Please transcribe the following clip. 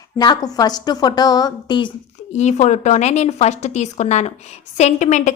నాకు first photo ఈ ఫోటోనే నేను ఫస్ట్ తీసుకున్నాను. సెంటిమెంట్.